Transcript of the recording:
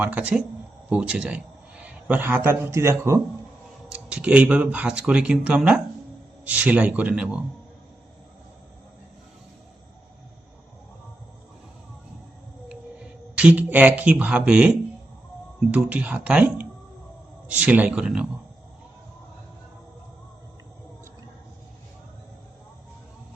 কাছে পৌঁছে যায়। এবার হাতার দুটি দেখো, ঠিক এইভাবে ভাঁজ করে কিন্তু আমরা সেলাই করে নেব। ঠিক একইভাবে দুটি হাতায় সেলাই করে নেব।